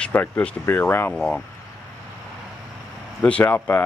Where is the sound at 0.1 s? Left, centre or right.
Left.